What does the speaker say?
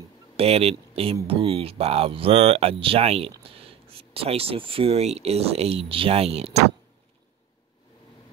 Battered and bruised by a giant. Tyson Fury is a giant.